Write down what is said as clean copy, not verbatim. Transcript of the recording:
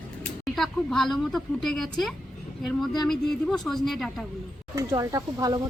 জলটা খুব ভালো মতো ফুটে গেছে, এর মধ্যে আমি দিয়ে দিব সজনে ডাঁটাগুলো। জলটা খুব ভালো মতো।